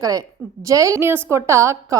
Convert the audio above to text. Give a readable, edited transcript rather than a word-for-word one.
Jail news ಕೊಟ್ಟ.